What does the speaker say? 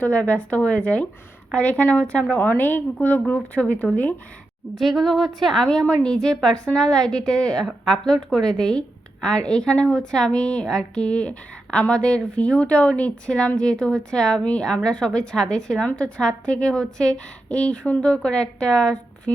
তোলায় ব্যস্ত হয়ে যাই। আর এখানে হচ্ছে আমরা অনেকগুলো গ্রুপ ছবি তুলি, যেগুলো হচ্ছে আমি আমার নিজের পার্সোনাল আইডিতে আপলোড করে দেই। আর এখানে হচ্ছে আমি আর কি আমাদের ভিউটাও নিচ্ছিলাম, যেহেতু হচ্ছে আমরা সবাই ছাদে ছিলাম, তো ছাদ থেকে হচ্ছে এই সুন্দর করে একটা।